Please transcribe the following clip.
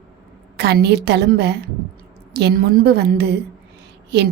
கண்ணீர் தளும்ப என் முன்பு வந்து என்.